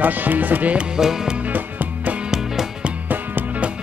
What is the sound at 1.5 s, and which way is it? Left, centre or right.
Music, right.